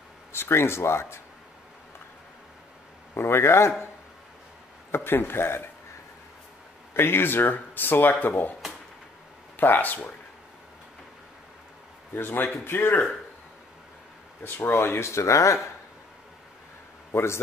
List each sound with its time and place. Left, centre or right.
0.3 s speech: left
3.2 s speech: left
4.9 s speech: left
6.9 s speech: left
9.6 s speech: left
12.1 s speech: left
14.4 s speech: left
15.0 s speech: left
17.1 s speech: left